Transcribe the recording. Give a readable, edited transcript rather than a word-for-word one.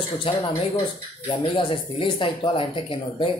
Escucharon, amigos y amigas estilistas y toda la gente que nos ve.